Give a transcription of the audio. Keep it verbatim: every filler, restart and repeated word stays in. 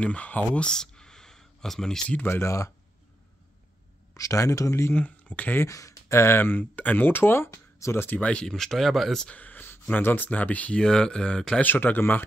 Dem Haus, was man nicht sieht, weil da Steine drin liegen. Okay. Ähm, ein Motor, sodass die Weiche eben steuerbar ist. Und ansonsten habe ich hier äh, Gleisschotter gemacht.